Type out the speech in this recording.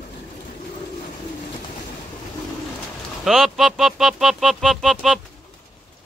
Hop, hop, hop, hop.